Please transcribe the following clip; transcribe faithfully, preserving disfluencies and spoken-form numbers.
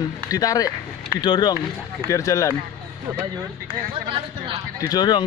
Ditarik, didorong biar jalan. Didorong.